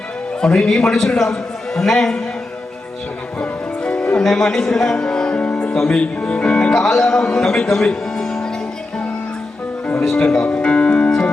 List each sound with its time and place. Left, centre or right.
0.4 s a man's voice: centre
3.4 s music: centre
6.7 s speech: centre
10.2 s music: centre